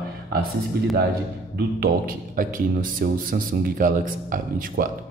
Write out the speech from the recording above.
A sensibilidade do toque aqui no seu Samsung Galaxy A24.